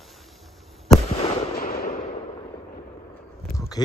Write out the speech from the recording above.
Okay.